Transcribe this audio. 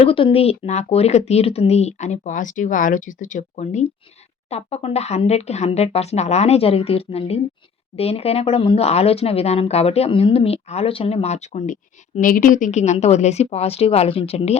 జరుగుతుంది, నా కోరిక తీరుతుంది అని పాజిటివ్గా ఆలోచిస్తూ చెప్పుకోండి. తప్పకుండా 100కి 100% అలానే జరిగి తీరుతుందండి. దేనికైనా కూడా ముందు ఆలోచన విధానం కాబట్టి ముందు మీ ఆలోచనల్ని మార్చుకోండి. నెగిటివ్ థింకింగ్ అంతా వదిలేసి పాజిటివ్గా ఆలోచించండి.